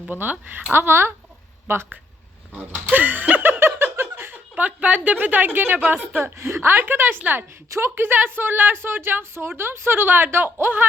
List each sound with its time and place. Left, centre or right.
0.1 s a woman's voice: right
2.9 s a sound: right
3.8 s a woman's voice: right